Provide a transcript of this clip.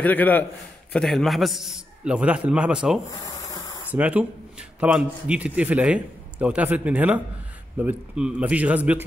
كده كده فاتح المحبس، لو فتحت المحبس اهو سمعتوا؟ طبعا دي بتتقفل اهي، لو اتقفلت من هنا ما فيش غاز بيطلع.